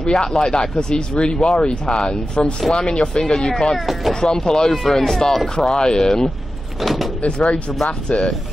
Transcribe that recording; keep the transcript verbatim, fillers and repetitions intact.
React like that because he's really worried, Han. From slamming your finger, you can't crumple over and start crying. It's very dramatic.